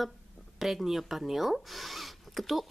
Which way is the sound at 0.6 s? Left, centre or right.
Centre.